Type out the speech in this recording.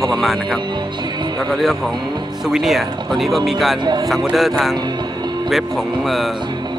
พอประมาณนะครับ แล้วก็เรื่องของ souvenir ตอนนี้ก็มีการสั่งออเดอร์ทาง เว็บของ